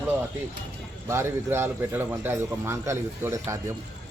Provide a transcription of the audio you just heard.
అతి భారీ విగ్రహాలు పెట్టడం అంటే అది ఒక మహంకాళి యూత్తోడే సాధ్యం.